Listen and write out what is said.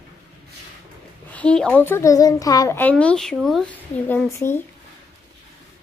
He also doesn't have any shoes, you can see.